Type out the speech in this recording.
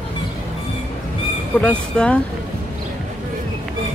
Burası da.